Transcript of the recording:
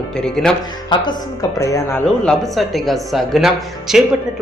పెరిగిన ఆకస్మిక ప్రయాణాలు లాభసాటిగా సాగిన చేపట్టినటువంటి.